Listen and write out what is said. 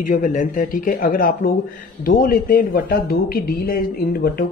जो है लेंथ है, ठीक है। अगर आप लोग दो लेते हैं दुपट्टा, दो की डील है इन दुपट्टों।